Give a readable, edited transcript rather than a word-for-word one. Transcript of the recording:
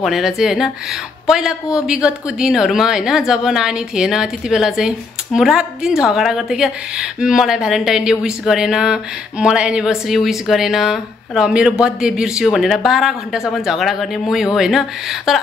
भनेर चाहिँ हैन। पहिलाको विगतको दिनहरूमा हैन, जब नानी थिएन त्यति बेला चाहिँ म रात दिन झगडा गर्थेँ क्या, मलाई भ्यालेन्टाइन डे विस गरेन, मलाई एनिभर्सरी विस गरेन र मेरो बर्थडे बिर्स्यो भनेर 12 घन्टासम्म झगडा गर्ने मै हो हैन। तर।